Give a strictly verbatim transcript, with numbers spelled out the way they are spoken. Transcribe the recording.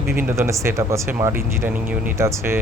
বিভিন্ন ধরনের set up আছে, মাড ইঞ্জিনিয়ারিং ইউনিট আছে।